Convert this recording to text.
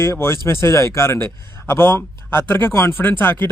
Voice message അയക്കാറുണ്ട്. അപ്പോൾ അത്രയ്ക്ക് confidence ആക്കിയിട്ട്.